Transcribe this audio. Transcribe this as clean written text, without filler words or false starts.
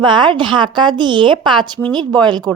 এবার ঢাকা দিয়ে 5 minute boil করে।